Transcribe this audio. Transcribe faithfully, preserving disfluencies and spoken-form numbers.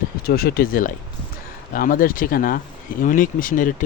চৌষট্টি জেলায়। আমাদের ঠিকানা ইউনিক মেশিনারি।